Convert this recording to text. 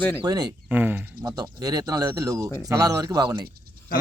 పోయినాయి మొత్తం. వేరే విత్తనాలు అయితే లేవు. సలార్ వరకు బాగున్నాయి.